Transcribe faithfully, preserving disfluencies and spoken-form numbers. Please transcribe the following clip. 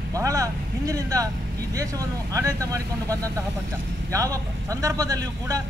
ಬಹಳ ಹಿಂದಿನಿಂದ ಈ ದೇಶವನ್ನು ಆಡಳಿತ ಮಾಡಿಕೊಂಡು ಬಂದಂತಹ ಪಕ್ಷ. ಯಾವ ಸಂದರ್ಭದಲ್ಲಿಯೂ ಕೂಡ.